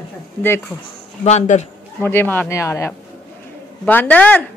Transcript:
देखो बांदर मुझे मारने आ रहा है। बांदर।